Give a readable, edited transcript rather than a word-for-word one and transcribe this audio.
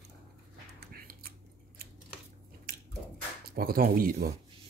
哇！個湯好熱喎。